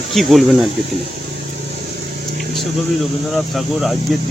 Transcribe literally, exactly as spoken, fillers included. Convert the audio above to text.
কি বলবেন আজকের দিনে? বিশ্বকবি রবীন্দ্রনাথ ঠাকুর আজকের।